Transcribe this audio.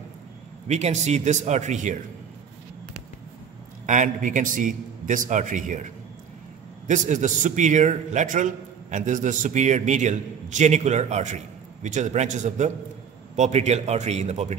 We can see this artery here, and we can see this artery here. This is the superior lateral and this is the superior medial genicular artery, which are the branches of the popliteal artery in the popliteal.